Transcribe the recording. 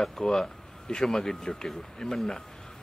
ᑖᒃᑯᐊ ᐃᓱᒪᒋᓪᓗᑎᒍᑦ. ᐃᒪᓐᓇ.